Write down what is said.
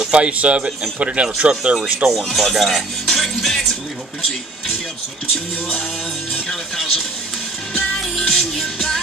The face of it and put it in a truck they're restoring for a guy.